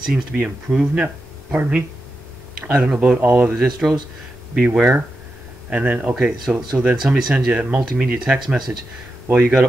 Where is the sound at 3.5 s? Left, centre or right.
Centre.